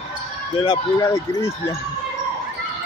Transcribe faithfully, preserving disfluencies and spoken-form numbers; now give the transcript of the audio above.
De la pulga de Cristian.